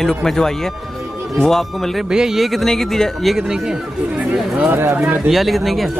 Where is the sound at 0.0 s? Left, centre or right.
Centre.